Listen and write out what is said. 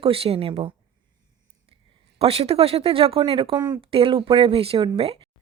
কষিয়ে নেব। কষাতে কষাতে যখন এরকম তেল উপরে ভেসে উঠবে,